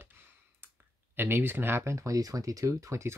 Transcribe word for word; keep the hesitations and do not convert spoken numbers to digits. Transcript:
And maybe it's gonna happen twenty twenty-two, twenty.